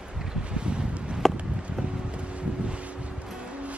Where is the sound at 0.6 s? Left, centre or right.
Right.